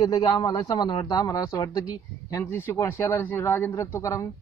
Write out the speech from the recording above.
की आम्हाला समाधान वाटतं. आम्हाला असं वाटतं की ह्यांची शिकवण शेलार राजेंद्र तुकाराम.